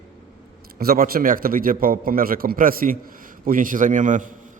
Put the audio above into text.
Zobaczymy, jak to wyjdzie po pomiarze kompresji. Później się zajmiemy.